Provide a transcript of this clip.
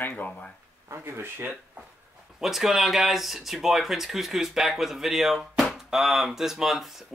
Train going by. I don't give a shit. What's going on, guys? It's your boy Prince Couscous back with a video. This month